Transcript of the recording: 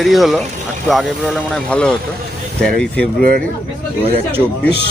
দেরি হলো, একটু আগে বেরোলে মনে হয় ভালো হতো। 13ই ফেব্রুয়ারি 2024।